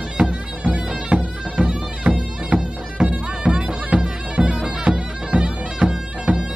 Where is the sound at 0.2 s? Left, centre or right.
Right.